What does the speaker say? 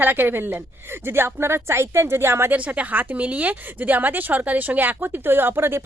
খেলা খেলে ফেললেন। যদি আপনারা চাইতেন, যদি আমাদের সাথে হাত মিলিয়ে, যদি আমাদের সরকারের সঙ্গে একত্রিত ওই অপরাধী।